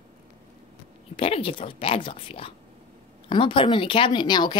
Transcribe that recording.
You better get those bags off ya. I'm going to put them in the cabinet now, okay?